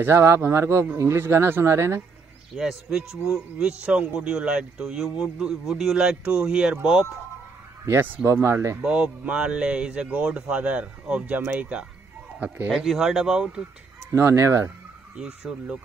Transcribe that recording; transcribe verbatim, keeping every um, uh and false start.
साहब, आप हमारे को English गाना सुना रहे हैं ना? Yes, which which song would you like to? You would would you like to hear Bob? Yes, Bob Marley. Bob Marley is a godfather of Jamaica. Okay. Have you heard about it? No, never. You should look.